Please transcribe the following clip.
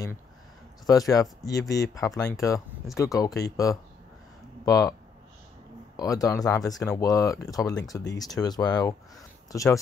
So first we have Yivi Pavlenka. He's a good goalkeeper, but I don't understand how this is going to work. It probably links with these two as well. So Chelsea